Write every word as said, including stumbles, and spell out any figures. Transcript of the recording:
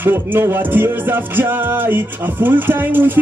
But no a tears of joy. A full time we.